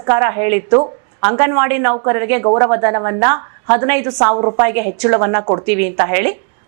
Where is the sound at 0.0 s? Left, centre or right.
Right.